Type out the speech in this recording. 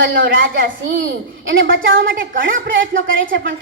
જંગલનો રાજા સિંહ એને બચાવવા માટે ઘણા પ્રયત્નો કરે છે, પણ.